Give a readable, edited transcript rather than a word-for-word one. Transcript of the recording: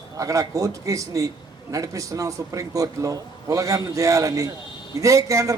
అక్కడ కోర్టు కేసుని నడిపిస్తున్నాం సుప్రీంకోర్టులో కులగణన చేయాలని. ఇదే కేంద్ర.